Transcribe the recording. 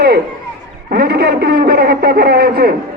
Medical clean করে হত্যা করা হয়েছে।